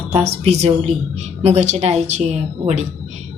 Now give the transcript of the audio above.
तास भिजवली मुगाच्या डाळीची वडी.